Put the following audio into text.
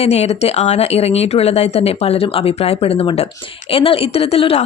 നേരത്തെ ആന ഇറങ്ങിയിട്ടുള്ളതായി തന്നെ പലരും അഭിപ്രായപ്പെടുന്നുമുണ്ട്. എന്നാൽ ഇത്തരത്തിലൊരു